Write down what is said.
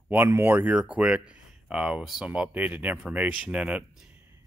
One more here quick with some updated information in it.